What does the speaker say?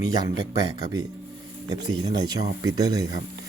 มียันแปลกๆครับพี่ FC ท่านใดชอบปิดได้เลยครับ